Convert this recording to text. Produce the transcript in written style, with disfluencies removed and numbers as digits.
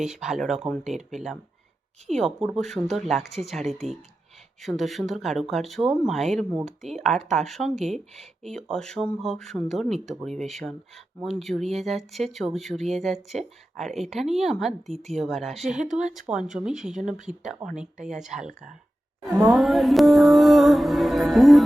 বেশ ভালো রকম টের পেলাম। কি অপূর্ব সুন্দর লাগছে চারিদিক, সুন্দর সুন্দর কারুকার্য, মায়ের মূর্তি, আর তার সঙ্গে এই অসম্ভব সুন্দর নৃত্য পরিবেশন। মন জুড়িয়ে যাচ্ছে, চোখ জুড়িয়ে যাচ্ছে। আর এটা নিয়ে আমার দ্বিতীয়বার আসা। যেহেতু আজ পঞ্চমী, সেই জন্য ভিড়টা অনেকটাই আজ হালকা।